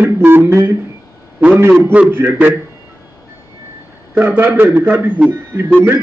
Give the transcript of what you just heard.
Ìgbò ní wọ́n ní 40 ẹgbẹ́. Tá a bá dẹ̀ ní ká dìbò, ìbò méjì.